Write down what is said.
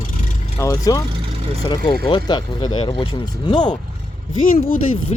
А оце сороковка, от так виглядає робоче місце. Но він буде.